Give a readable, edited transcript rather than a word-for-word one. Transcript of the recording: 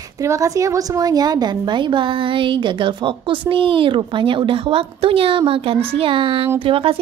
Terima kasih ya buat semuanya dan bye-bye. Gagal fokus nih, rupanya udah waktunya makan siang. Terima kasih.